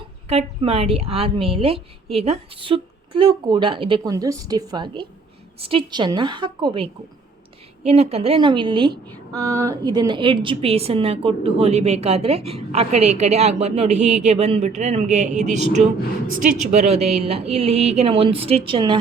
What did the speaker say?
Cut ಮಾಡಿ ಆದಮೇಲೆ ಈಗ ಸುತ್ತಲೂ ಕೂಡ ಇದಕ್ಕೊಂದು ಸ್ಟಿಫಾಗಿ ಸ್ಟಿಚ್ಚನ್ನು ಹಾಕ್ಕೋಬೇಕು. ಏನಕ್ಕಂದರೆ ನಾವಿಲ್ಲಿ ಇದನ್ನು ಎಡ್ಜ್ ಪೀಸನ್ನು ಕೊಟ್ಟು ಹೊಲಿಬೇಕಾದ್ರೆ ಆ ಕಡೆ ಈ ಕಡೆ ಆಗಬಾರ್ದು. ನೋಡಿ, ಹೀಗೆ ಬಂದುಬಿಟ್ರೆ ನಮಗೆ ಇದಿಷ್ಟು ಸ್ಟಿಚ್ ಬರೋದೇ ಇಲ್ಲ. ಇಲ್ಲಿ ಹೀಗೆ ನಾವು ಒಂದು ಸ್ಟಿಚ್ಚನ್ನು.